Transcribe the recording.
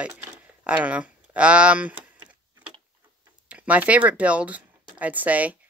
I don't know. My favorite build, I'd say,